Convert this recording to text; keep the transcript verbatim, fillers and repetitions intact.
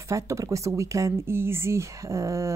Perfetto per questo weekend easy. Eh,